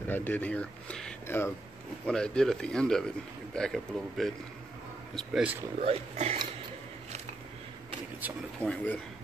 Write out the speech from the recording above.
That I did here. What I did at the end of it, back up a little bit, is basically right. Let me get something to point with.